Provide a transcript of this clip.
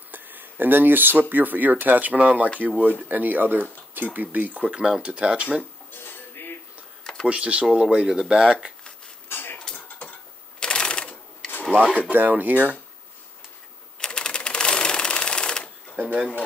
And then you slip your attachment on like you would any other TPB quick mount attachment. Push this all the way to the back. Lock it down here. And then we'll